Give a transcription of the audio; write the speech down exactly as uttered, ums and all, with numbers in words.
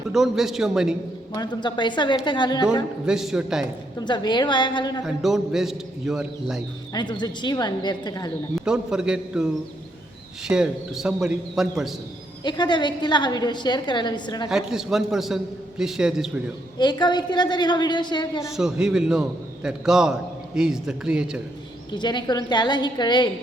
So don't waste your money, म्हणून तुमचा पैसा व्यर्थ घालू नका. Don't waste your time, तुमचा वेळ वाया घालू नका. And don't waste your life. आणि तुमचं जीवन व्यर्थ घालू नका. Don't forget to share to somebody, one person. एखाद्या व्यक्तीला हा व्हिडिओ शेअर करायला विसरू नका. At least one person, please share this video. एका व्यक्तीला तरी हा व्हिडिओ शेअर करा. So he will know that God is the creator. की जेणेकरून त्यालाही कळेल.